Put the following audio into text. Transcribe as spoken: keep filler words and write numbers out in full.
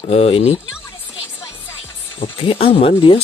uh, ini. Oke, aman dia.